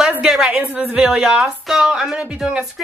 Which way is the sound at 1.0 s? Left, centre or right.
Centre.